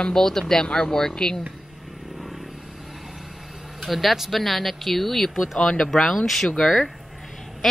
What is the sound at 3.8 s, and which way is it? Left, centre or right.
Speech, centre.